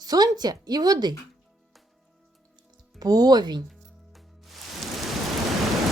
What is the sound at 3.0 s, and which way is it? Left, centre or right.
Speech, right.